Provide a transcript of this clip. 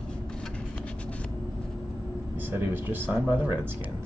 He said he was just signed by the Redskins.